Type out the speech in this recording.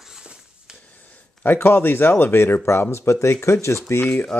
I call these elevator problems, but they could just be